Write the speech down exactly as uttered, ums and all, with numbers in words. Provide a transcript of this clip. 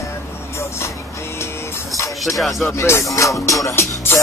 Check out the bass.